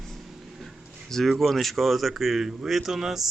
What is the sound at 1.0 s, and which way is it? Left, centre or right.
Speech, centre.